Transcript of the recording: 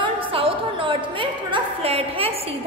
और साउथ और नॉर्थ में थोड़ा फ्लैट है, सीधा।